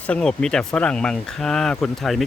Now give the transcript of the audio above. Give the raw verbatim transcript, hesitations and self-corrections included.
สงบมีแต่ฝรั่งมังค่าคนไทยไม่